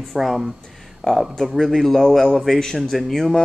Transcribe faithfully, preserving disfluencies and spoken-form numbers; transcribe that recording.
From uh, the really low elevations in Yuma.